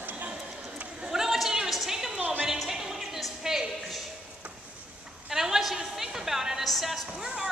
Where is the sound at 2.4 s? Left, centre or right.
Centre.